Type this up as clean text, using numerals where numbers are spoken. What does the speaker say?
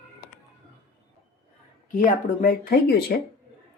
ઘી આપણું મેલ્ટ થઈ ગયું છે.